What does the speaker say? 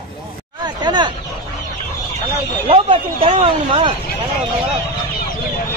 Love birds தனியாக வாங்கணுமா?